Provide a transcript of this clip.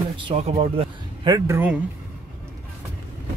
Let's talk about the headroom.